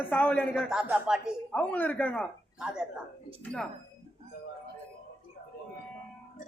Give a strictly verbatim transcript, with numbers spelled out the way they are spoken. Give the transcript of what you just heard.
சாவலியான்னு கேட்க. தாத்தா பாட்டி அவங்களும் இருக்காங்க. காதேத்தான். என்ன?